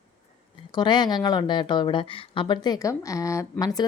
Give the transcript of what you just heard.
കുറേ അംഗങ്ങളുണ്ട് കേട്ടോ ഇവിടെ. അപ്പോഴത്തേക്കും മനസ്സിൽ.